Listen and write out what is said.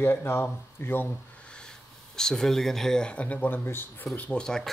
Vietnam young civilian here, and one of Philip's most iconic.